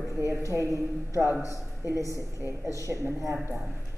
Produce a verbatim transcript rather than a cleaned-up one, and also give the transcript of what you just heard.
Obtaining drugs illicitly, as shipmen have done.